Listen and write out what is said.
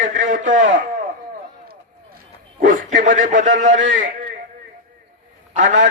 केसरी होतो. कुस्तीमध्ये बदल झाले. अना.